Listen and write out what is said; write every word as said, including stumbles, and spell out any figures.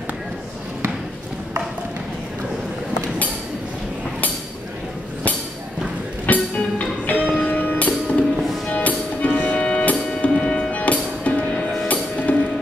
(no speech)